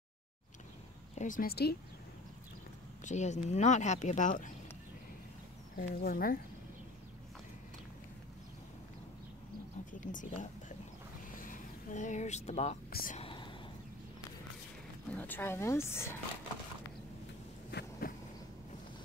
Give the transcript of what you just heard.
There's Misty. She is not happy about her wormer. I don't know if you can see that, but there's the box. We'll try this.